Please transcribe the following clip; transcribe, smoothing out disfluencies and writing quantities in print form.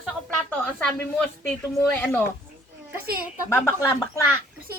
Sa ko plato, ang sabi mo, si tito mo eh, ano, Kasi babakla-bakla. Kasi.